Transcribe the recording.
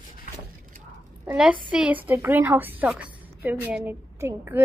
And let's see if the greenhouse socks doing anything good.